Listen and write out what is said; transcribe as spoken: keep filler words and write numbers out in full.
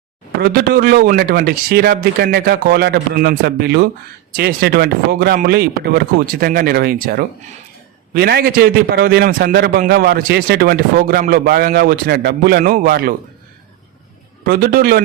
ప్రొద్దుటూరులో ఉన్నటువంటి క్షీరాబ్ది కన్యక కోలాట బృందం సభ్యులు చేసినటువంటి ప్రోగ్రాములు ఇప్పటి వరకు ఉచితంగా నిర్వహించారు. వినాయక చవితి పర్వదినం సందర్భంగా వారు చేసినటువంటి ప్రోగ్రాంలో భాగంగా వచ్చిన డబ్బులను వాళ్ళు ప్రొద్దుటూరులోని.